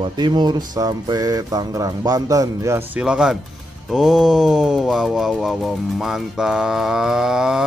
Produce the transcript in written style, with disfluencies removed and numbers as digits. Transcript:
Timur sampai Tangerang, Banten ya, silakan. Oh, wow, wow, wow, wow, mantap.